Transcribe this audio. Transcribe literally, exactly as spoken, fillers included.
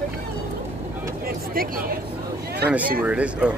It's sticky. I'm trying to see where it is. Oh.